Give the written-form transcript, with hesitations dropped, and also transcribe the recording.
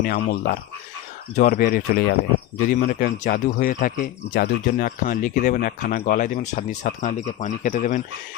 আমলদার, জ্বর বেড়ে চলে যাবে। যদি মনে করেন জাদু হয়ে থাকে, জাদুর জন্য একখানা লিখে দেবেন, একখানা গলায় দেবেন, 7 দিন সাতখানা লিখে পানি খেতে দেবেন।